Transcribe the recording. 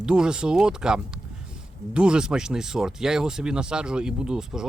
Дуже солодка, дуже смачний сорт. Я його собі насаджу і буду споживати.